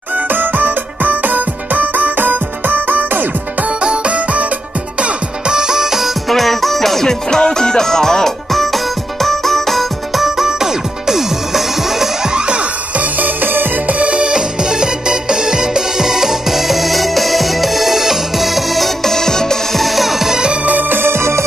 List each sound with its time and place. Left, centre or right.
0.3 s music: right
3.8 s music: right
5.0 s music: centre
6.2 s music: centre
13.2 s music: right
13.8 s music: right
20.6 s music: right
21.0 s music: right